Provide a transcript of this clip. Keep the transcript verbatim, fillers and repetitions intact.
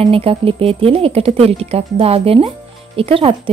එකක් ලිපේ තියලා ඒකට තෙල් ටිකක් දාගෙන ඒක රත්.